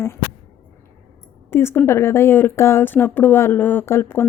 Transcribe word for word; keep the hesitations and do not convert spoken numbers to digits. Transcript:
తీసుకుంటారు కదా, ఎవరికి కావాల్సినప్పుడు వాళ్ళు కలుపుకొని.